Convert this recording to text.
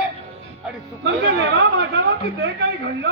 आणि म्हणजे देवा, माझ्या बाबतीत जे काही घडलं.